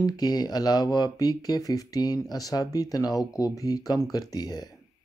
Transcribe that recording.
के अलावा PK15 असाबी तनाव को भी कम करती है।